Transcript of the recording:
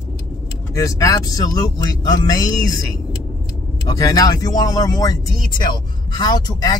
It is absolutely amazing. Okay, now if you want to learn more in detail how to